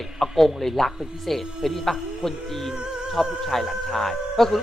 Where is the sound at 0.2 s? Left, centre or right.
Centre.